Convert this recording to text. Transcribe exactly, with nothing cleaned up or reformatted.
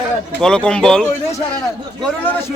গলকম্বল। গরু।